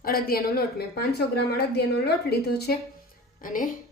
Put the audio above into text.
અડદિયાનો લોટ મેં 500 ગ્રામ અડદિયાનો લોટ લીધો છે અને